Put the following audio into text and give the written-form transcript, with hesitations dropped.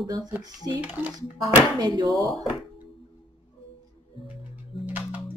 Mudança de ciclos para melhor.